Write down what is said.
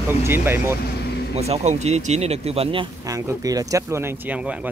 0971 160 999 để được tư vấn nhá. Hàng cực kỳ là chất luôn anh chị em các bạn quan.